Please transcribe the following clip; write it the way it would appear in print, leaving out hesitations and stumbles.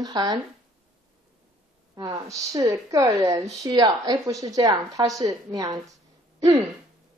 衡，是个人需要，哎，不是这样，它是两。